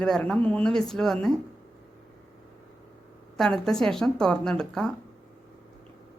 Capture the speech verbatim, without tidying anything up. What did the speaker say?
വരണം. മൂന്ന് വിസിൽ വന്ന് തണുത്ത ശേഷം തുറന്നെടുക്കാം.